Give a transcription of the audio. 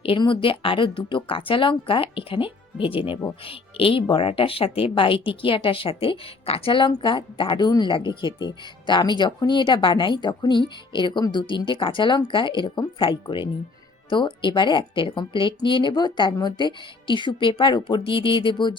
এর মধ্যে আরও দুটো কাঁচা লঙ্কা এখানে ভেজে নেব। এই বড়াটার সাথে বা এই টিকিয়াটার সাথে কাঁচা লঙ্কা দারুণ লাগে খেতে। তো আমি যখনই এটা বানাই তখনই এরকম 2-3টে কাঁচা লঙ্কা এরকম ফ্রাই করে নিই। তো এবারে একটা এরকম প্লেট নিয়ে নেব, তার মধ্যে টিস্যু পেপার উপর দিয়ে দিয়ে দেবো।